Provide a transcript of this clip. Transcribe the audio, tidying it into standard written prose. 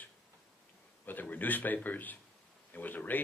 But there were newspapers, there was a radio.